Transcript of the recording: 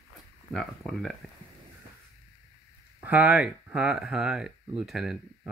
No, I pointed at me. Hi, hi, hi, Lieutenant.